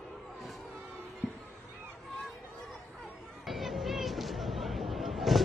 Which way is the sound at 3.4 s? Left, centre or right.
Centre.